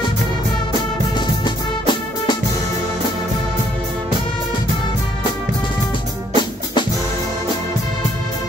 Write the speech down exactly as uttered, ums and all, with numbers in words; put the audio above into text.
(no speech)